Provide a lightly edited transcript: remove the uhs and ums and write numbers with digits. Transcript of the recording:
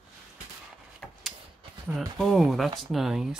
Oh, that's nice.